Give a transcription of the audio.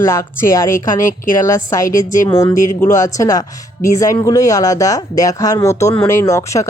লাগছে। আর এখানে কেরালার সাইডের যে মন্দিরগুলো আছে না, ডিজাইনগুলোই আলাদা, দেখার মতন, মানে নকশা।